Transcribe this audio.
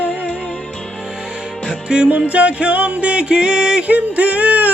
가끔 혼자 견디기 힘들.